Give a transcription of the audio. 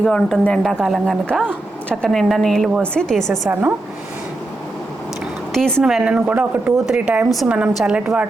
ఉంటుంది ఎండాకాలం కనుక చక్క నిండా నీళ్ళు పోసి తీసేసాను. తీసిన వెన్నను కూడా ఒక 2-3 టైమ్స్ మనం చల్లటి వాటర్.